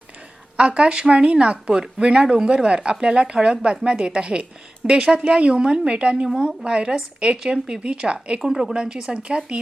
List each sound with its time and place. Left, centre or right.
0.5 s a woman's voice: right
8.4 s speech: centre
8.7 s a woman's voice: right